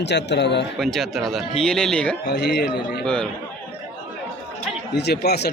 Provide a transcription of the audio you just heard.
75,000. 75,000. ही येलेली आहे का? हा, ही येलेली. बरं. हिचे 65.